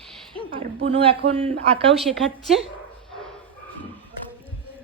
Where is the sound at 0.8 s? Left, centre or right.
Centre.